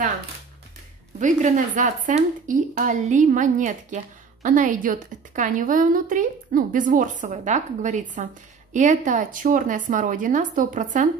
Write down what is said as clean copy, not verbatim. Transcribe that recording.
Да. Выиграна за цент и али монетки. Она идет тканевая внутри, ну, безворсовая, да, как говорится. И это черная смородина, 100%.